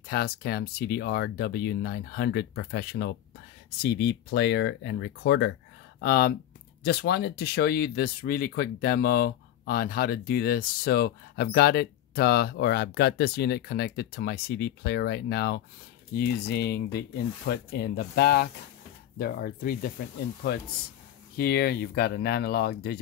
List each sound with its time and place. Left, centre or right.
0.0 s speech: left
21.4 s speech: left